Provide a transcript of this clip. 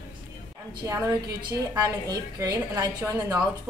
I'm Gianna Ragucci. I'm in 8th grade, and I joined the Knowledgeable